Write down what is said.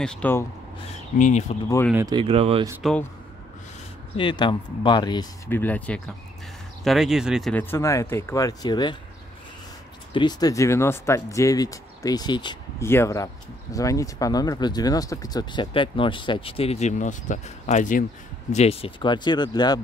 Стол, мини-футбольный, это игровой стол. И там бар есть, библиотека. Дорогие зрители, цена этой квартиры 399 тысяч евро. Звоните по номеру +90 555 064 91 10. Квартира для